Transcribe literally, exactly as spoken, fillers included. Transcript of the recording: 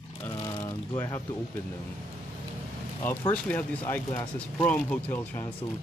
Uh, do I have to open them? Uh, first, we have these eyeglasses from Hotel Transylvania.